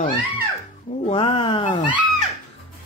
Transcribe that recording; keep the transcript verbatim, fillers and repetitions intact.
Wow.